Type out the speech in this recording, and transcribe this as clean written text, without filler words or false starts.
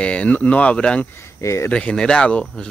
No habrán regenerado.